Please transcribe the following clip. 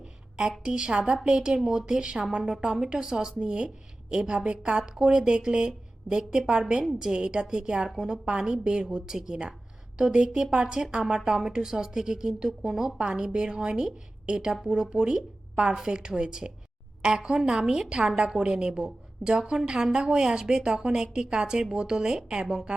একটি সাদা প্লেটের মধ্যে সামান্য টমেটো সস নিয়ে এভাবে কাত করে দেখলে দেখতে পারবেন যে এটা থেকে আর কোনো পানি বের হচ্ছে কিনা। তো দেখতে পাচ্ছেন আমার টমেটো সস থেকে কিন্তু কোনো পানি বের হয়নি, এটা পুরোপুরি পারফেক্ট হয়েছে। এখন নামিয়ে ঠান্ডা করে নেব। যখন ঠান্ডা হয়ে আসবে তখন একটি কাচের বোতলে এবং